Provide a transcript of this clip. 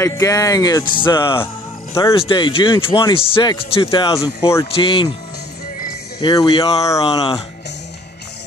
Gang, it's Thursday, June 26, 2014. Here we are on a